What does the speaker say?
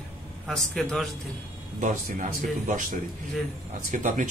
আজকে 10 দিন। 10 দিন, আজকে তো 10 তারিখ। আজকে তো আপনি।